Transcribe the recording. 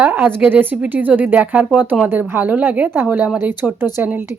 আজকের রেসিপিটি যদি দেখার পর তোমাদের ভালো লাগে তাহলে আমার এই ছোট্ট চ্যানেলটি।